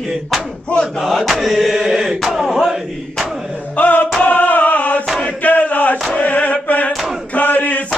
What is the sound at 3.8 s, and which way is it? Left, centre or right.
Music, left.